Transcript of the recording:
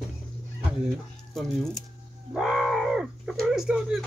Hi there, from you.